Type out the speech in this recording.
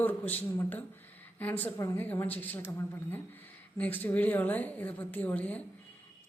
ஒரு கொஷின் மட்டும் ஆன்சர் பண்ணுங்கள். கமெண்ட் செக்ஷனில் கமெண்ட் பண்ணுங்கள். நெக்ஸ்ட் வீடியோவில் இதை பற்றி உடைய.